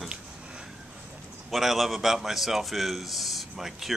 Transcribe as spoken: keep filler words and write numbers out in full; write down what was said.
What I love about myself is my curiosity.